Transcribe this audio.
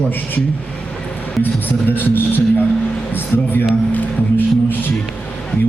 Państwu serdeczne życzenia zdrowia, pomyślności, miłości.